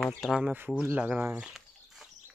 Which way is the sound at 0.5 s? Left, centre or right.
Right.